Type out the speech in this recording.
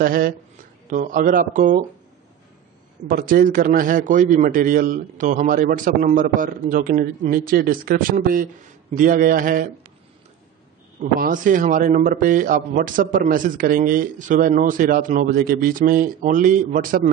है। तो अगर आपको परचेज करना है कोई भी मटेरियल तो हमारे व्हाट्सएप नंबर पर, जो कि नीचे डिस्क्रिप्शन पे दिया गया है, वहाँ से हमारे नंबर पे आप व्हाट्सएप पर मैसेज करेंगे सुबह 9 से रात 9 बजे के बीच में। Only WhatsApp.